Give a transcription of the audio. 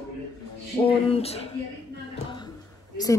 Und sehen.